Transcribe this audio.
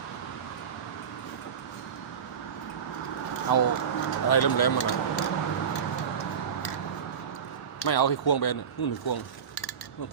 เอาอะไรแหลมๆมาหน่อย ไม่เอาให้ควงแบนน่ะนู่นให้ควง